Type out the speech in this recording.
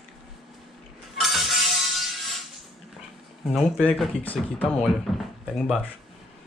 Não pega aqui, que isso aqui tá mole, ó. Pega embaixo.